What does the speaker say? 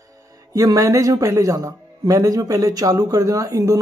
ये मैनेज में पहले जाना, मैनेज में पहले चालू कर देना, इन दोनों।